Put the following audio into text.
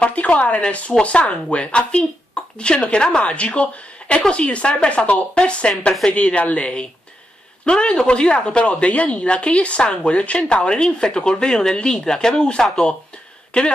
Particolare nel suo sangue, dicendo che era magico e così sarebbe stato per sempre fedele a lei. Non avendo considerato però Deianira che il sangue del centauro era infetto col veleno dell'idra che aveva